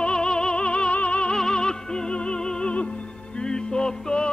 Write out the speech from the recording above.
Σου πίσω.